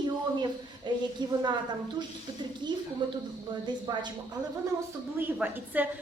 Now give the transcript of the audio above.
Прийомів, які вона там, ту ж Петриківку ми тут десь бачимо, але вона особлива, і це.